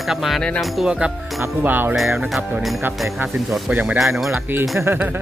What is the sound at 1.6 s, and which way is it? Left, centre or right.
Jingle bell, right.